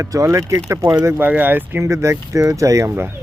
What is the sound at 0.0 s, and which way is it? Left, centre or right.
Speech, right.